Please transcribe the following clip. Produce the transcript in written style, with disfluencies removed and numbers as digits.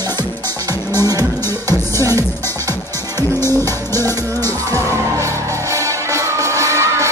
100% pure love.